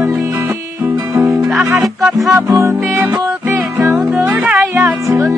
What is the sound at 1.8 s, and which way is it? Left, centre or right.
Music, centre.